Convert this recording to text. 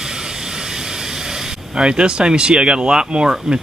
All right, this time you see I got a lot more